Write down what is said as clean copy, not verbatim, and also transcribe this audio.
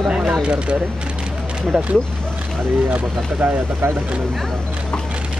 मला हे करतोय रे, मी टाकलो. अरे या बघ, आता काय ढकललं मी तुला?